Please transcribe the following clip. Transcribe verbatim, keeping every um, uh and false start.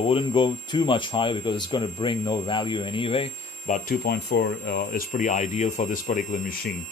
I wouldn't go too much higher because it's gonna bring no value anyway, but two point four uh, is pretty ideal for this particular machine.